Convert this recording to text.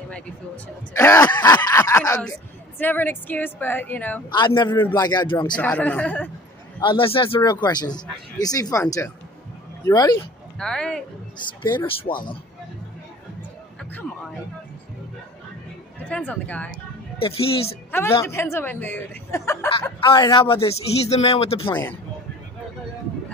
They might be foolish enough to. Who knows? It's never an excuse, but you know. I've never been blackout drunk, so I don't know. Let's ask the real questions. You see fun too. You ready? All right. Spit or swallow? Oh, come on. Depends on the guy. If he's How about it depends on my mood. All right, how about this? He's the man with the plan.